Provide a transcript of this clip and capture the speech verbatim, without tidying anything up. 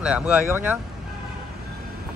lẻ mười các bác nhá.